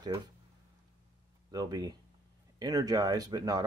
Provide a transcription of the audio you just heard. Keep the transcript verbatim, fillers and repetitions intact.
They'll be energized but not